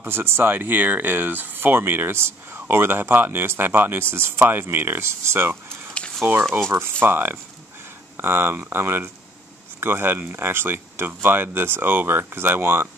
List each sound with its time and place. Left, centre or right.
0.0 s speech: right